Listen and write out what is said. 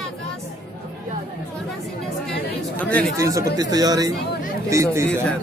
332 तो यार ही 30 30 है।